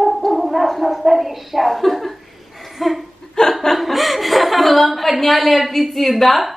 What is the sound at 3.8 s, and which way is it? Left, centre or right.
A woman's voice, centre.